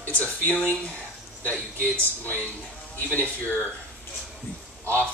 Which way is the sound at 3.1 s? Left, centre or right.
Left.